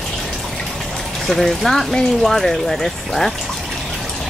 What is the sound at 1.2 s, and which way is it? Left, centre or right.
Speech, centre.